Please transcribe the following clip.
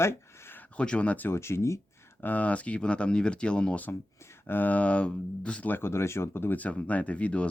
Хоче вона цього чи ні, скільки б вона там не вертіла носом. Досить легко, до речі, от подивитися, знаєте, відео.